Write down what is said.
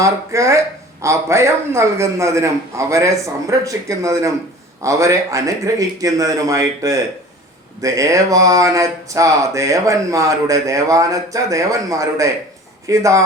അഭയം നൽകുന്നതിനും അവരെ സംരക്ഷിക്കുന്നതിനും അവരെ അനുഗ്രഹിക്കുന്നതിനുമായിട്ട് ദേവാനച്ച ദേവന്മാരുടെ, ദേവാനച്ച ദേവന്മാരുടെ.